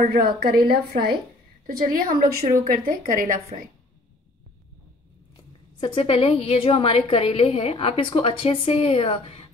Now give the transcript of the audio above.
और करेला फ्राई। तो चलिए हम लोग शुरू करते हैं करेला फ्राई। सबसे पहले ये जो हमारे करेले हैं, आप इसको अच्छे से